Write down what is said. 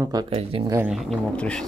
Пока с деньгами не мог решить.